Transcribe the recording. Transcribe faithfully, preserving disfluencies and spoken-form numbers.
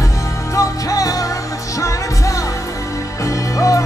Don't care if it's Chinatown or